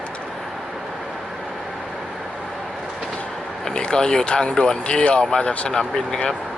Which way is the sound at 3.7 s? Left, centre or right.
Left.